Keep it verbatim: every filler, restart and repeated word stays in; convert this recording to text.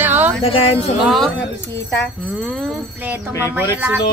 Dagayam sa mga bisita. Kompleto mamaya lahat.